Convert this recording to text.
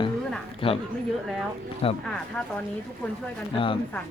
ซื้อน่ะ ครับ อีกไม่เยอะแล้ว ครับ ถ้าตอนนี้ทุกคนช่วยกันกระตุ้นสั่ง